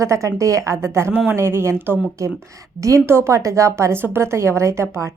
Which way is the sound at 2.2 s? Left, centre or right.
Right.